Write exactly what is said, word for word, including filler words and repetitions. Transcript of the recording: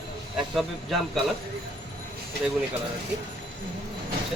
একটা হবে জাম কালার, বেগুনি কালার আর কি।